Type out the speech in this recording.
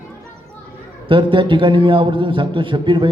तर त्या ठिकाणी मी आवर्जून सांगतो, शब्बीरभाई.